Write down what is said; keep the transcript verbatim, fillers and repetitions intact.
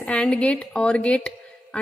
And gate, or gate.